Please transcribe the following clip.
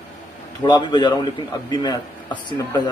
थोड़ा भी बजा रहा हूँ, लेकिन अब भी मैं 80-90 हज़ार।